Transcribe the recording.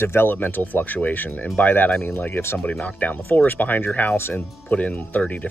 Developmental fluctuation. And by that, I mean, like if somebody knocked down the forest behind your house and put in 30